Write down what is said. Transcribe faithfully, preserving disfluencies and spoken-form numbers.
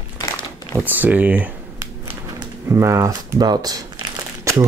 Let's see, math, about two.